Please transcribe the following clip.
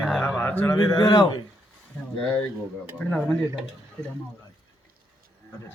હાથ ચડાવી રહ્યા. જય ગોગા બાબા. મંદિર.